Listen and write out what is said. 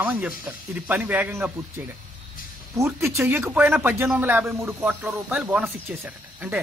అని చెప్తారు. ఇది పని వేగంగా పూర్తి చేయడం. పూర్తి చెయ్యకపోయినా 1853 కోట్ల రూపాయలు బోనస్ ఇచ్చేశారట. అంటే.